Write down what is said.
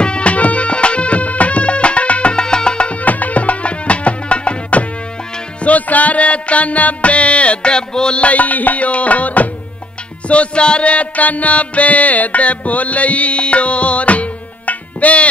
So sir तन वेद बोलइयो रे, so sir तन वेद बोलइयो रे।